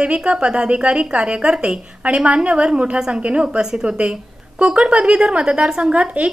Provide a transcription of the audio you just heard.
सेविका, पदाधिकारी, कार्यकर्ते आणि मान्यवर मोठ्या संख्येने उपस्थित होते. कोकण पदवीधर मतदारसंघात 1.